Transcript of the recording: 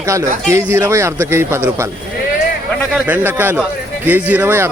బెండకాయలు కేజీ 20, అర్ధ కేజీ 10 రూపాయలు. బెండకాయలు కేజీ 20.